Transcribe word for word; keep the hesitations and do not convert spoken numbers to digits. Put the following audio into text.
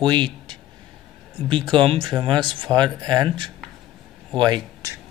Poet become famous far and wide.